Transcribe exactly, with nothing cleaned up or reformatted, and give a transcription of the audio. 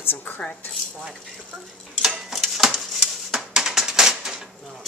Some cracked black pepper.